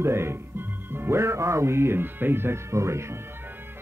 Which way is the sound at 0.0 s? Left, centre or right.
Right.